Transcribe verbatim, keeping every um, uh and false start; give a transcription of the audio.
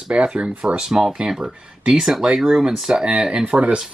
Bathroom for a small camper. Decent legroom in, in front of this.